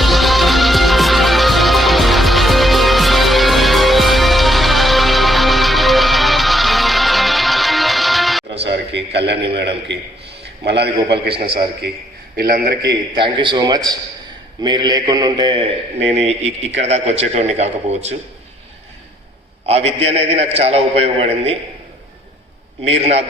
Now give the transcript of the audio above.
సార్కి, కళ్యాణి మేడంకి, మల్లాది గోపాలకృష్ణ సార్కి, వీళ్ళందరికీ thank you so much. మీరు లేకుండా ఉంటే నేను ఇక్కడ దాకా వచ్చేటోడిని కాకపోవచ్చు. ఆ విద్య అనేది నాకు చాలా ఉపయోగపడింది. మీరు నాకు.